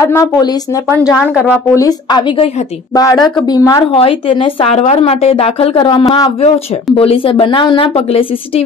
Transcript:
બાદમાં પોલીસને પણ જાણ કરવા પોલીસ આવી ગઈ હતી. બાળક બીમાર હોય તેને સારવાર માટે દાખલ કરવામાં આવ્યો છે. પોલીસે બનાવના પગલે સીસીટીવી.